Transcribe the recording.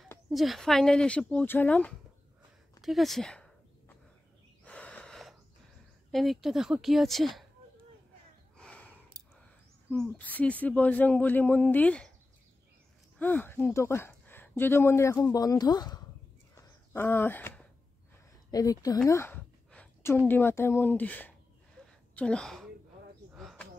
যে ফাইনালি এসে পৌঁছালাম, ঠিক আছে। এদিকটা দেখো কি আছে, শ্রী শ্রী বজরংবলী মন্দির। হ্যাঁ, দোকান, যদিও মন্দির এখন বন্ধ। আর এদিকটা হলো চণ্ডী মাতার মন্দির। চলো।